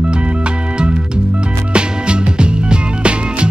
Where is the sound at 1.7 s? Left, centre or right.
Right.